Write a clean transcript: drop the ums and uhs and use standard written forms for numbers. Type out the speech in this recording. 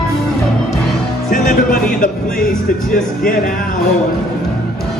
Tell everybody in the place to just get out.